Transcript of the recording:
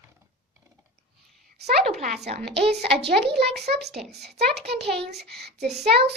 Cytoplasm is a jelly-like substance that contains the cell's